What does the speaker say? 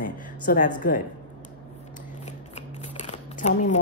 So that's good. Tell me more.